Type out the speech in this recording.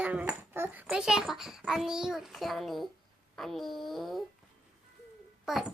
เออไม่ใช่ค่ะ อันนี้หยุดเครื่องนี้ อันนี้ เปิด